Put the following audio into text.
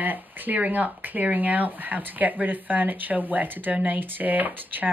Clearing up, clearing out, how to get rid of furniture, where to donate it, charity.